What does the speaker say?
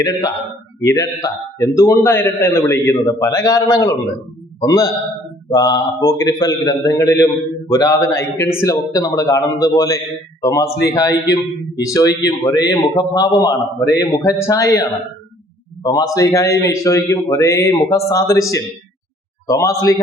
ഇരട്ട. ഇരട്ട എന്തുകൊണ്ടാണ് ഇരട്ട എന്ന് വിളിക്കുന്നത്? പല കാരണങ്ങളുണ്ട്. ഒന്ന്, അപ്പോക്രിഫൽ ഗ്രന്ഥങ്ങളിലും പുരാതന ഐക്കൺസിലും ഒക്കെ നമ്മൾ കാണുന്നത് പോലെ തോമാസ് ലീഹായിക്കും ഈശോയ്ക്കും ഒരേ മുഖഭാവമാണ്, ഒരേ മുഖച്ഛായയാണ്. തോമാസ് ലീഹായും ഈശോയ്ക്കും ഒരേ മുഖസാദൃശ്യം. തോമാസ് ലീഹ.